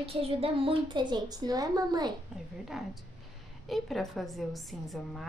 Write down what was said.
Que ajuda muita gente, não é, mamãe? É verdade. E para fazer o cinza